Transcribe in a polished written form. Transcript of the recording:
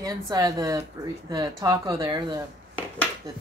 Inside the taco there, the